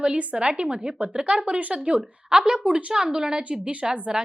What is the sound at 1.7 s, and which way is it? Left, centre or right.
Speech, right.